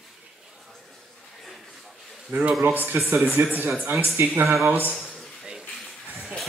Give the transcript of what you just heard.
Mirrorblocks kristallisiert sich als Angstgegner heraus.